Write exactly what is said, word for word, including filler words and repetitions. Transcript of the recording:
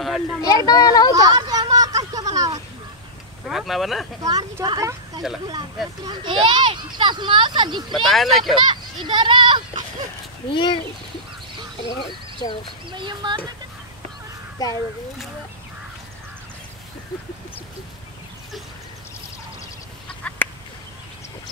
एकदम ना होता। दिखात ना बना। चोपड़ा। चला। ए चश्मा से बताया ना क्यों? इधर आओ। ये अरे चौक। भैया मार। काय?